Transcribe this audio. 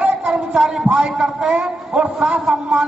कर्मचारी भाई करते हैं और सम्मान।